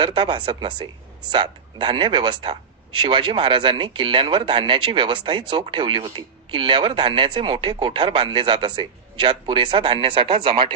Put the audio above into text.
कमतरता भासत नसे. 7. धान्य व्यवस्था. शिवाजी महाराजांनी किल्ल्यांवर धान्याची व्यवस्थाही चोख ठेवली होती. किल्ल्यावर धान्याचे मोठे कोठार बांधले जात असे, ज्यात पुरेसा धान्यसाठा जमा.